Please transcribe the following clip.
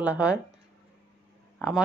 হয়। আমার।